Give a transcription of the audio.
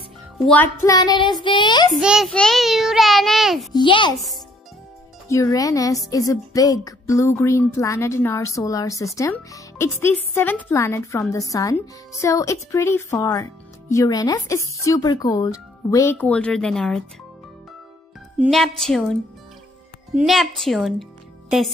What planet is this? This is Uranus. Yes. Uranus is a big blue-green planet in our solar system. It's the seventh planet from the sun, so it's pretty far. Uranus is super cold, way colder than Earth. Neptune. Neptune. This